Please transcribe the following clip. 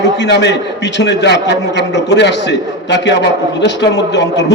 ফারুকী নামে পিছনে যা কর্মকাণ্ড করে আসছে তাকে আবার উপদেষ্টার মধ্যে অন্তর্ভুক্ত।